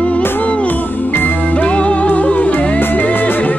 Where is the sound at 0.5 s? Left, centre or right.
Left.